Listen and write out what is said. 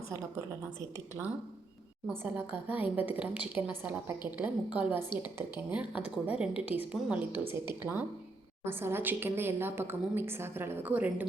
மசாலா பொருளெல்லாம் சேர்த்திக்கலாம். மசாலாக்காக 50 gram chicken masala பேக்கெட்டில் முக்கால்வாசி எடுத்திருக்கேங்க. அது கூட 2 டீஸ்பூன் மல்லித்தூள் சேர்த்திக்கலாம். மசாலா சிக்கனில் எல்லா பக்கமும் மிக்ஸ் ஆகிற அளவுக்கு ஒரு 2